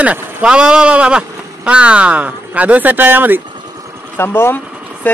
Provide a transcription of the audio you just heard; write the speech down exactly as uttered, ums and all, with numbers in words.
വാ വാ വാ വാ വാ വാ. ആ, അത് സെറ്റായാ മതി സംഭവം.